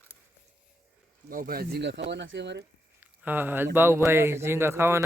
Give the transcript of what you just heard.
બાબુભાઈ ઝીંગા ખાવાના છે અમારે. હા, બાબુભાઈ ઝીંગા ખાવાના.